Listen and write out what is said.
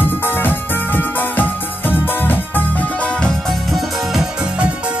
(no speech)